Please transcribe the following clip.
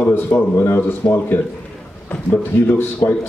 His film when I was a small kid, but he looks quite